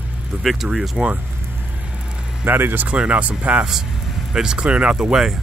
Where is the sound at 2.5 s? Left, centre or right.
Right.